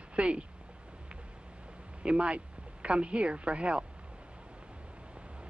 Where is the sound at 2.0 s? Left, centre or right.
Right.